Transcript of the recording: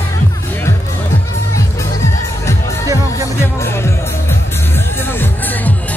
电饭锅。